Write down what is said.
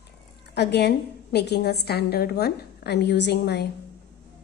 Again, making a standard one. I'm using my